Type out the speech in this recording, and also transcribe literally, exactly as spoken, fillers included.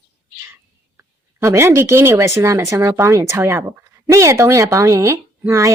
ဟုတ်ပြီနော်ဒီကိန်းတွေကိုပဲစဉ်းစားမယ်ဆရာမတို့ပေါင်းရင်ခြောက်ရပေါ့။နှစ်ရသုံးရပေါင်းရင်ငါး။